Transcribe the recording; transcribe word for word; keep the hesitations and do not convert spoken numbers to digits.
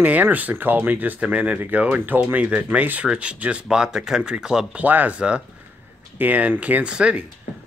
Anderson called me just a minute ago and told me that Macerich just bought the Country Club Plaza in Kansas City.